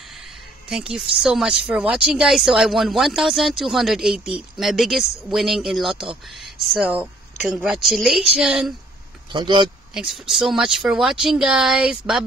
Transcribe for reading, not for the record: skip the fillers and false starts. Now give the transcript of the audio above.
Thank you so much for watching, guys. So I won 1,280, my biggest winning in Lotto. So congratulations. Thanks so much for watching, guys. Bye.